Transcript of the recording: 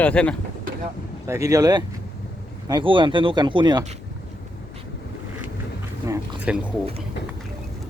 เส้นนะ ใส่ทีเดียวเลย ไหนคู่กันเส้นคู่กันคู่นี้เหรอ เนี่ยเส้นคู่